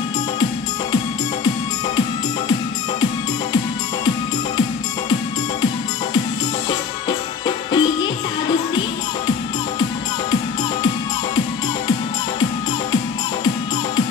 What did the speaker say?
DJ Tajuddin.